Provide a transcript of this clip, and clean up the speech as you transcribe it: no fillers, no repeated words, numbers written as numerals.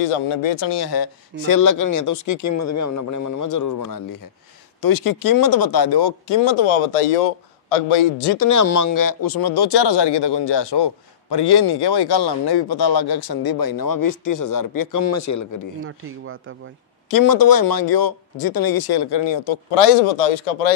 चीज हमने बेचनी है, सेल करनी है, तो उसकी कीमत भी हमने अपने मन में जरूर बना ली है। तो इसकी कीमत बता दो, कीमत वा बताइयो अक भाई जितने हम मांगे उसमें 2-4 हजार की तो गुंजाइश हो, पर ये नहीं कि भाई कल हमने भी पता लगा कि संदीप भाई ने वहाँ 20-30 हजार रुपये कम में सेल करी है। ना, ठीक बात है भाई। कीमत वही मांगियो जितने की सेल करनी हो, तो प्राइस बताओ, इसका प्राइस।